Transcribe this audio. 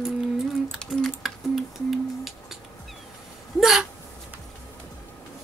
No!